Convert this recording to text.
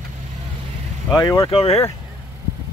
Oh, you work over here?